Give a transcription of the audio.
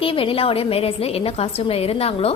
வெண்ணிலாவுடைய மேரேஜ்ல என்ன காஸ்டியூம்ல இருந்தாங்களோ.